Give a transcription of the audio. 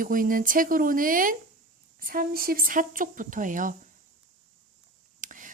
있는 책으로는 34쪽부터예요.